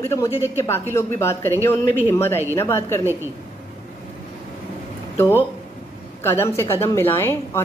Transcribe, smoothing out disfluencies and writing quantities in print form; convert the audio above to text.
तो मुझे देख के बाकी लोग भी बात करेंगे, उनमें भी हिम्मत आएगी ना बात करने की। तो कदम से कदम मिलाएं और।